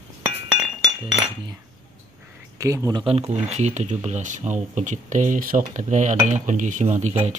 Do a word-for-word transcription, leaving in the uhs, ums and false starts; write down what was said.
Dari sini ya. Oke, menggunakan kunci tujuh belas, mau kunci T sok, tapi kayak adanya kunci simpang tiga aja.